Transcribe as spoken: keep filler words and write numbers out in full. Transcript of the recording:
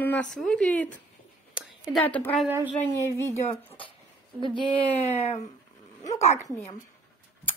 У нас выглядит. И да, это продолжение видео, где, ну как мем.